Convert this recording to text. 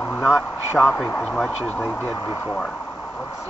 Not shopping as much as they did before.